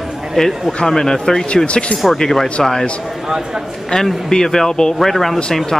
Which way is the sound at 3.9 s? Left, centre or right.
Left.